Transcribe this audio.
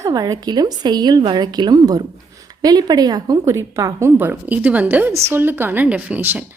வழக்கிலும் செய்யுள் வழக்கிலும் வரும், வெளிப்படையாகவும் குறிப்பாகவும் வரும். இது வந்து சொல்லுக்கான டெஃபினேஷன்.